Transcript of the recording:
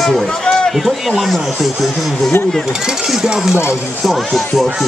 The Clayton Alumni Association has awarded over $60,000 in scholarships to our students.